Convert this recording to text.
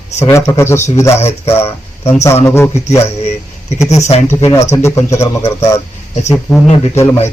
सगळ्या प्रकारच्या सुविधा आहेत का, त्यांचा अनुभव किती आहे, ते किती सायंटिफिक आणि ऑथेंटिक पंचकर्म करतात, याची पूर्ण डिटेल माहिती.